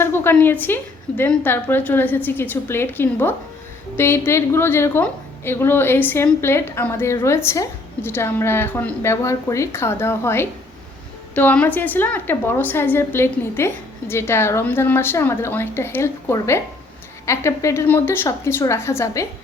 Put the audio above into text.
Cooker নিয়েছি, দেন তারপরে চলে এসেছি কিছু প্লেট কিনবো। তো এই প্লেটগুলো যেরকম, এগুলো এই সেম প্লেট আমাদের রয়েছে, যেটা আমরা এখন ব্যবহার করি, খাওয়া দাওয়া হয়। তো আমরা চেয়েছিলাম একটা বড় সাইজের প্লেট নিতে, যেটা রমজান মাসে আমাদের অনেকটা হেল্প করবে। একটা প্লেটের মধ্যে সব কিছু রাখা যাবে।